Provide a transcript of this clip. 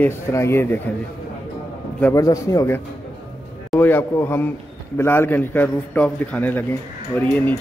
इस तरह ये देखें जी, ज़बरदस्त नहीं हो गया। वही आपको हम बिलालगंज का रूफटॉप दिखाने लगे और ये नीचे।